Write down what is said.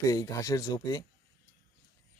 এই ঘাসের ঝোপে।